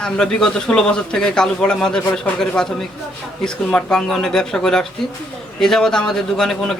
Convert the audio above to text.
আমরা বিগত 16 বছর থেকে কালুপাড়া মাদারপাড়া সরকারি প্রাথমিক স্কুল মাঠ প্রাঙ্গণে ব্যবসা করে আসছি। এ যাবৎ আমাদের দোকানে কোনো